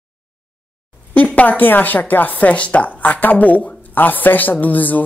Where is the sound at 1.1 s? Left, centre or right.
Left.